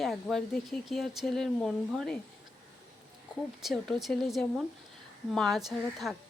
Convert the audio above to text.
একবার দেখে কি আর ছেলের মন ভরে? খুব ছোট ছেলে যেমন মা ছাড়া থাকতে।